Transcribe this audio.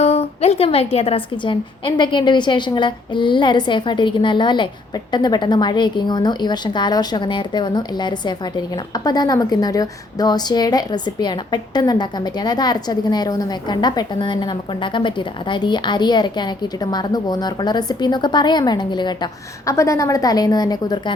Welcome back to Yathra's kitchen. എന്തൊക്കെയുണ്ട് വിശേഷങ്ങൾ? എല്ലാവരും സേഫായിട്ടിരിക്കുന്നല്ലോ അല്ലേ? പെട്ടെന്ന് പെട്ടെന്ന് മഴയൊക്കെ ഇങ്ങ് വന്നു. ഈ വർഷം കാലവർഷമൊക്കെ നേരത്തെ വന്നു. എല്ലാവരും സേഫായിട്ടിരിക്കണം. അപ്പോൾ അതാ നമുക്കിന്നൊരു ദോശയുടെ റെസിപ്പിയാണ് പെട്ടെന്ന് ഉണ്ടാക്കാൻ പറ്റിയത്. അതായത് അരച്ചധികം നേരമൊന്നും വെക്കണ്ട, പെട്ടെന്ന് തന്നെ നമുക്ക് ഉണ്ടാക്കാൻ പറ്റിയത്. അതായത് ഈ അരി അരയ്ക്കാനൊക്കെ ഇട്ടിട്ട് മറന്നു പോകുന്നവർക്കുള്ള റെസിപ്പി എന്നൊക്കെ പറയാൻ വേണമെങ്കിൽ കേട്ടോ. അപ്പോൾ അതാ നമ്മൾ തലേന്ന് തന്നെ കുതിർക്കാൻ.